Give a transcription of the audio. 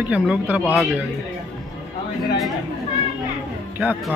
कि हम लोग की तरफ आ गया ये। क्या।